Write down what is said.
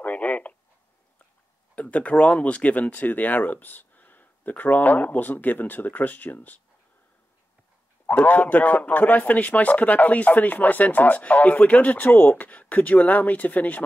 We read. The Quran was given to the Arabs. The Quran wasn't given to the Christians. Could I please finish my sentence? If we're going to talk, could you allow me to finish my